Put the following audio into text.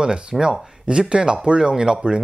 이끌어냈으며 이집트의 나폴레옹이라 불리는